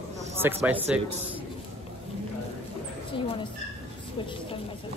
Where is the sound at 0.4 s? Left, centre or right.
Centre.